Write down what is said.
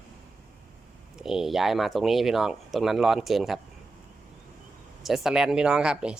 นี่ย้ายมาตรงนี้พี่น้อง ตรงนั้นร้อนเกินครับ ใช้สแลนพี่น้องครับนี่